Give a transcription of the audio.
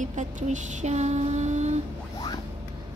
Patricia.